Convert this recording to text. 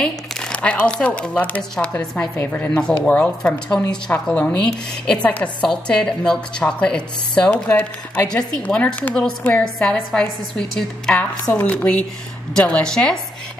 I also love this chocolate. It's my favorite in the whole world, from Tony's Chocolonely. It's like a salted milk chocolate. It's so good. I just eat one or two little squares, satisfies the sweet tooth. Absolutely delicious.